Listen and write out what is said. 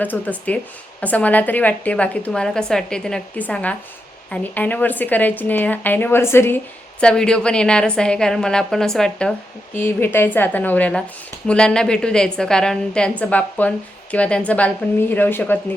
होत असते असं मला तरी वाटते. बाकी तुम्हाला कसं वाटते ते नक्की सांगा. आणि ॲनिव्हर्सरी करायची नाही, ॲनिव्हर्सरीचा व्हिडिओ पण येणारच आहे, कारण मला पण असं वाटतं की भेटायचं आता नवऱ्याला, मुलांना भेटू द्यायचं, कारण त्यांचं बापपण किंवा त्यांचं बालपण मी हिरवू शकत नाही.